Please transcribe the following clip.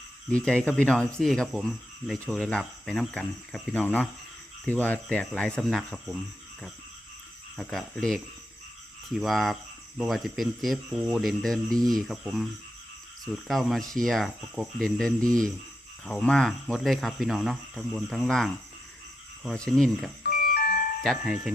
ดีใจกับพี่น้อง FC ครับผมได้โชว์ได้รับไปน้ำกันครับพี่น้องเนาะถือว่าแตกหลายสำนักครับผมครับ แล้วก็เลข ที่ว่าบ่ว่าจะเป็นเจ๊ปูเด่นเดินดีครับผม สูตรเก้ามาเชียร์ประกบเด่นเดินดี เขามาหมดเลยครับพี่น้องเนาะทั้งบนทั้งล่าง พอชนินก็ จัดให้แค่